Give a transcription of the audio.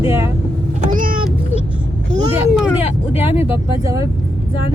उद्या उद्या उद्या उद्या आम्ही बाप्पा जवळ जाणार.